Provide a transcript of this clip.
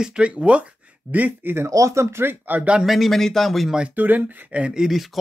This trick works. This is an awesome trick I've done many, many times with my student, and it is called